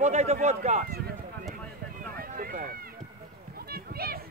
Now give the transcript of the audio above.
Podaj do Włodka! Super.